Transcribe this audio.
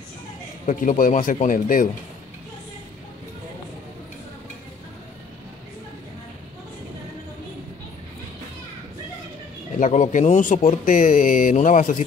Aquí lo podemos hacer con el dedo. La coloqué en un soporte, en una basecita.